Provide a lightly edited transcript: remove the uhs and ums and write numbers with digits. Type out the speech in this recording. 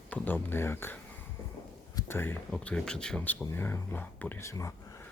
Podobny jak w tej, o której przed chwilą wspomniałem, w La Purísima.